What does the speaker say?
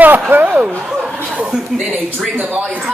Then they drink up all your